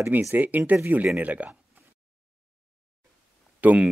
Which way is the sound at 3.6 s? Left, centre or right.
Right.